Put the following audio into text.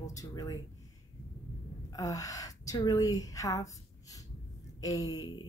To really have a